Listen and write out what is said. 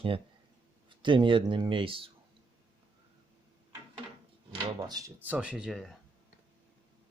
W tym jednym miejscu. Zobaczcie, co się dzieje.